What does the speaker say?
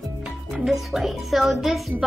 This way. So this